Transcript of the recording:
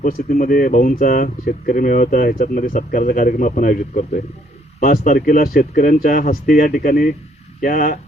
उपस्थितीमध्ये भाऊंचा शेतकरी मेळावा ह्याच्यातमध्ये सत्काराचा कार्यक्रम आपण आयोजित करतोय. 5 तारखेला शेतकऱ्यांच्या हस्ते या ठिकाणी या.